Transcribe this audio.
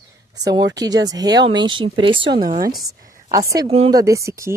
São orquídeas realmente impressionantes. A segunda desse kit.